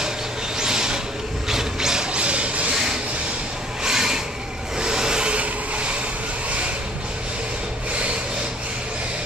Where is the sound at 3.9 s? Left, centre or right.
Centre.